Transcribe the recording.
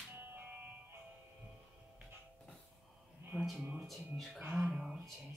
Facem orice mișcare, orice.